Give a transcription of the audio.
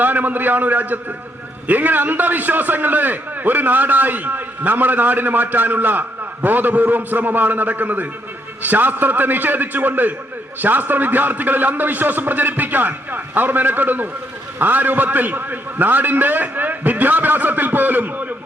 പ്രധാനമന്ത്രിയാണ് രാജ്യത്ത്. എങ്ങനെ അന്ധവിശ്വാസങ്ങളുടെ ഒരു നാടായി നമ്മുടെ നാടിനെ മാറ്റാനുള്ള ബോധപൂർവം ശ്രമമാണ് നടക്കുന്നത്. ശാസ്ത്രത്തെ നിഷേധിച്ചുകൊണ്ട് ശാസ്ത്ര വിദ്യാർത്ഥികളിൽ അന്ധവിശ്വാസം പ്രചരിപ്പിക്കാൻ അവർ മെനക്കെടുന്നു. ആ രൂപത്തിൽ നാടിന്റെ വിദ്യാഭ്യാസത്തിൽ പോലും.